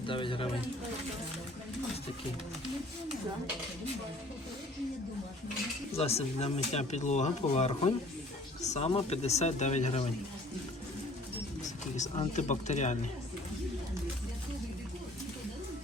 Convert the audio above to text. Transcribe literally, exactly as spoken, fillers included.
дев'ять гривень. Ось такий. Засіб для миття підлоги поверхонь. Саме п'ятдесят дев'ять гривень. Ось такий антибактеріальний.